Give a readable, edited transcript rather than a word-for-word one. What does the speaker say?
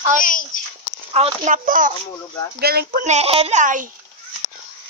Out. Out na po. Galing po na Eli.